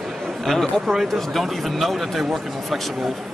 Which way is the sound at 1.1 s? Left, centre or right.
Centre.